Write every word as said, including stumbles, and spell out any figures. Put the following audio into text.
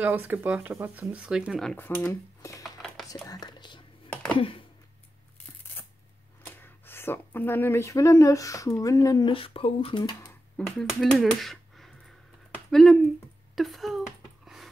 Rausgebracht habe, hat dann das Regnen angefangen. Sehr ärgerlich. So, und dann nehme ich Villainous, Villainous Potion. Villainous. Willem Dafoe.